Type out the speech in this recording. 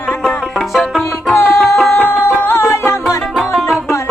না। সখী গো, আমার মন।